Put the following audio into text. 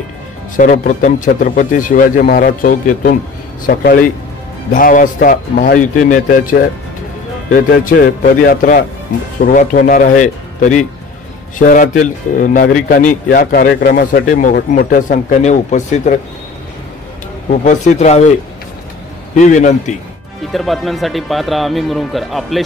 सर्वप्रथम छत्रपती शिवाजी महाराज चौक येथून सकाळी 10 वाजता महायुती नेत्याचे पदयात्रा सुरुवात होणार आहे. तरी शहरातील नागरिकांनी या कार्यक्रमासाठी मोठ्या संख्येने उपस्थित राहावे ही विनंती. इतर बातम्यांसाठी पाहत राहा आम्ही मुरुमकर आपले.